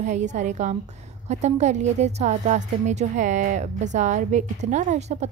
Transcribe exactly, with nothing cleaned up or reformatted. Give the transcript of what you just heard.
है ये सारे काम ख़त्म कर लिए थे। साथ रास्ते में जो है बाज़ार में इतना रश था, पता।